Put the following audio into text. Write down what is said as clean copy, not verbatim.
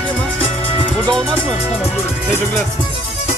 Burada olmaz mı? Tamam, buyurun. Teşekkürler.